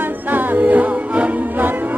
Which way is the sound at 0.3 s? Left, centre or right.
Right.